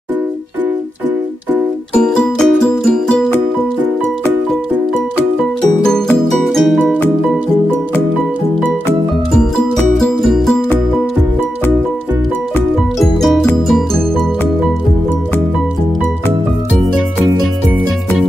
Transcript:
(no speech)